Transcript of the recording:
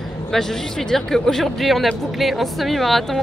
Bah, je veux juste lui dire qu'aujourd'hui on a bouclé un semi-marathon.